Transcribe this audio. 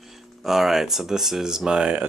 Alright, so this is my